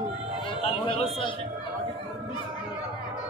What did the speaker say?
Alferosa.